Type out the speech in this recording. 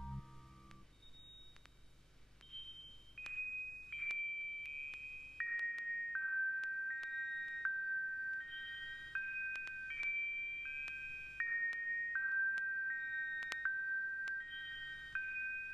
(no speech)